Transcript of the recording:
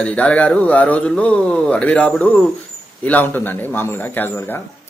అది గారు ఆ రోజుల్లో అడవి రాముడు ఇలా ఉంటుందండి మామూలుగా క్యాజువల్గా.